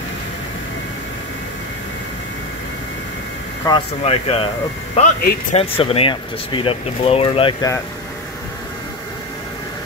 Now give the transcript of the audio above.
Costing like about 0.8 of an amp to speed up the blower like that.